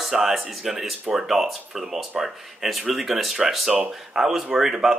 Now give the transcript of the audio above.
Size is for adults for the most part, and it's really going to stretch. So I was worried about